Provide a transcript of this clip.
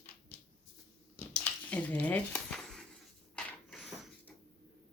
Evet.